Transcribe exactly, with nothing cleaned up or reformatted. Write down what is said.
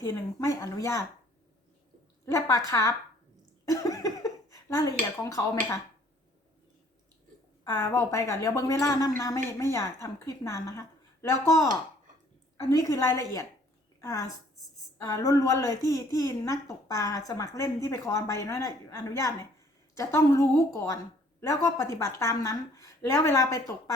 ทีหนึ่งไม่อนุญาต และปลาคาร์ฟ รายละเอียดของเขาไหมคะ อ่าบอกไปกันเดี๋ยวเบิ่งเวลานำนะไม่ไม่อยากทำคลิปนานนะคะ แล้วก็ อันนี้คือรายละเอียดอ่า อ่าล้วนๆเลยที่ที่นักตกปลาสมัครเล่นที่ไปขอใบอนุญาตเนี่ย จะต้องรู้ก่อน แล้วก็ปฏิบัติตามนั้น แล้วเวลาไปตกปลา